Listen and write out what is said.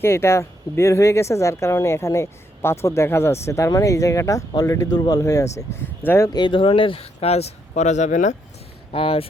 এটা বের হয়ে গেছে, যার কারণে এখানে পাথর দেখা যাচ্ছে। তার মানে এই জায়গাটা অলরেডি দুর্বল হয়ে আছে। যাই হোক, এই ধরনের কাজ করা যাবে না। আর।